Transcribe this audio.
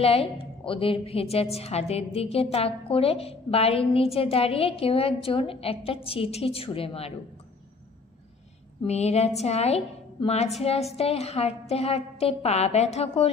ওদের ভেজা ছাদের দিকে তাক করে বাড়ির নিচে দাঁড়িয়ে কেউ একজন একটা চিঠি ছুঁড়ে মারুক। মেয়েরা চায় মাঝ রাস্তায় হাঁটতে হাঁটতে পা ব্যথা করলে।